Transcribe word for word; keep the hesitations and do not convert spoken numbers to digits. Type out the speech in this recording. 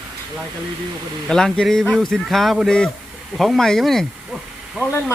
กำลังจะรีวิวพอดี กำลังจะรีวิวสินค้าพอดี ของใหม่ใช่ไหมนี่ ของเล่น